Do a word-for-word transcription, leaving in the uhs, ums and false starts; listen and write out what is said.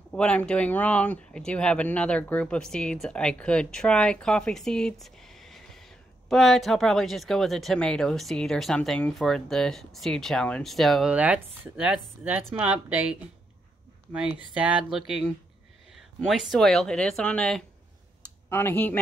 what I'm doing wrong. I do have another group of seeds I could try, coffee seeds, but I'll probably just go with a tomato seed or something for the seed challenge. So that's, that's, that's my update. My sad looking moist soil. It is on a on a heat mat.